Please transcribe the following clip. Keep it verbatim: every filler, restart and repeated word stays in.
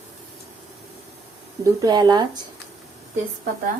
দুটো এলাচ, তেজপাতা।